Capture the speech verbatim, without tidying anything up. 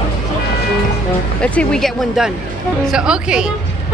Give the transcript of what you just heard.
Let's see if we get one done. So, okay.